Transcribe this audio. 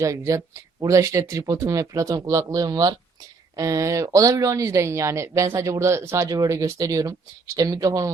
Güzel güzel. Burada işte tripodum ve Platon kulaklığım var. O da vlogunu izleyin yani. Ben sadece burada sadece böyle gösteriyorum. İşte mikrofonum.